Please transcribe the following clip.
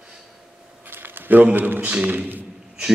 여러분들은 혹시